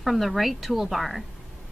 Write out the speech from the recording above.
From the right toolbar.